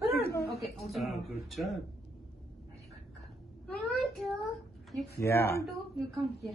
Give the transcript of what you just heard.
Okay. Good job. I want to. You want to? You come here.